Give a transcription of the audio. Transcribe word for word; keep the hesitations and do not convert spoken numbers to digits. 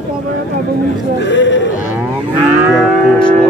Quyosh bor.